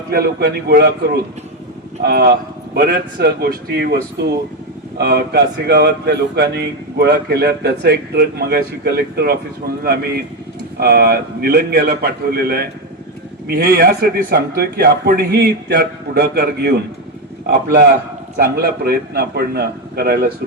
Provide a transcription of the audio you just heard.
लोकांनी गोळा करून बऱ्याच गोष्टी, वस्तू कासेगावातल्या लोकांनी गोळा केल्या. त्याचा एक ट्रक मगाशी कलेक्टर ऑफिसमधून आम्ही निलंग्याला पाठवलेला आहे. मी हे यासाठी सांगतोय की आपणही त्यात पुढाकार घेऊन आपला चांगला प्रयत्न आपण करायला सुरू.